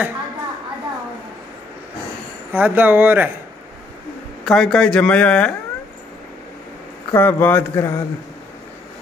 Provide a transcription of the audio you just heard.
आधा, आधा और है। आधा और है। काई काई जमाया है? का बात करा।